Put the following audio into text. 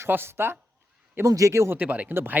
সস্তা এবং যে কেউ হতে পারে, কিন্তু ভাই।